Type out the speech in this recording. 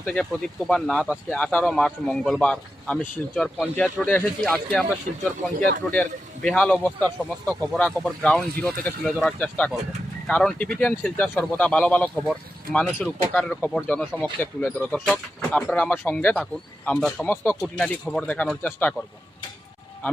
থেকে প্রদীপ কুমার নাথ। আজকে 18 মার্চ মঙ্গলবার আমি শিলচর পঞ্চায়েত রোডে এসেছি। আজকে আমরা শিলচর পঞ্চায়েত রোডের বেহাল অবস্থার সমস্ত খবরাখবর গ্রাউন্ড জিরো থেকে তুলে ধরার চেষ্টা করব। কারণ টিভি10 শিলচর সর্বদা ভালো ভালো খবর, মানুষের উপকারের খবর জনসমক্ষে তুলে ধরে। দর্শক, আপনারা আমার সঙ্গে থাকুন, আমরা সমস্ত খুঁটিনাটি খবর দেখানোর চেষ্টা করব।